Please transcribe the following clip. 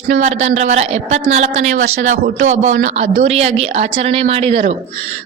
ವಿಷ್ಣುವರ್ಧನ್ ರವರ 74ನೇ ವರ್ಷದ ಹುಟ್ಟುಹಬ್ಬವನ್ನು ಅದ್ದೂರಿಯಾಗಿ ಆಚರಣೆ ಮಾಡಿದರು.